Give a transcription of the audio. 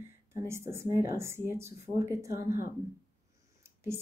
dann ist das mehr, als Sie je zuvor getan haben. Bis